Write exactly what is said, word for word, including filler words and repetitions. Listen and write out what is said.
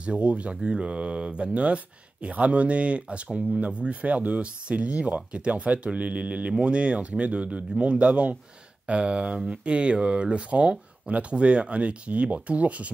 zéro virgule vingt-neuf et ramené à ce qu'on a voulu faire de ces livres, qui étaient en fait les, les, les monnaies entre guillemets, de, de, du monde d'avant, euh, et euh, le franc, on a trouvé un équilibre, toujours sur ce